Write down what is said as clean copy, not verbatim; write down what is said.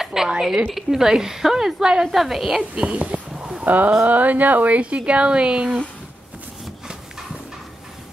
Slide. He's like, I want to slide on top of Auntie. Oh no, where's she going?